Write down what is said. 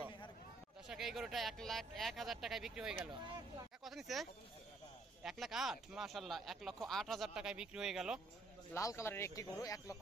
দর্শক, এই গরুটা 1,01,000 টাকায় বিক্রি হয়ে গেল। কত নিছে? 1,08,000। মাশাআল্লাহ, 1,08,000 টাকায় বিক্রি হয়ে গেল লাল কালারের একটি গরু, 1 লক্ষ।